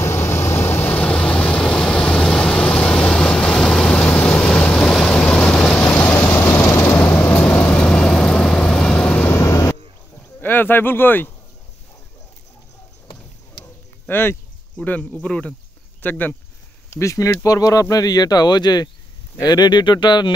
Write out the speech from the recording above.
এ সাইফুল কই? এই উঠেন, উপরে উঠেন, চেক দেন। 20 মিনিট পর পর আপনার ইয়েটা, ওই যে রেডিয়েটরটা।